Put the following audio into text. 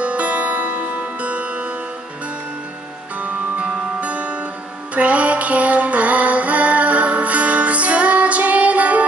Breaking my love 부서지는.